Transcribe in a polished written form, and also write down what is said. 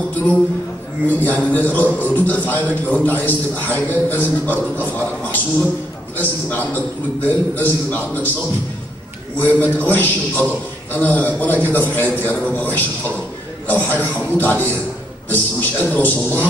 قلت له يعني ردود أفعالك لو انت عايز تبقى حاجة لازم تبقى ردود أفعالك محسوبة، ولازم يبقى عندك طولة بال، ولازم يبقى عندك صبر، وما تقاوحش القدر. وأنا كده في حياتي أنا ما بقاوحش القدر، لو حاجة هموت عليها بس مش قادر أوصل لها.